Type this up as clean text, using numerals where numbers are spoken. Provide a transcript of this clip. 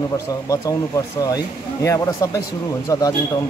पर्छ, बचाउनुपर्छ है। यहाँबाट सबै सुरु हुन्छ दार्जिलिङ टाउन।